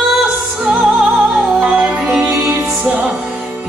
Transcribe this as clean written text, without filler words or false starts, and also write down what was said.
Красавица.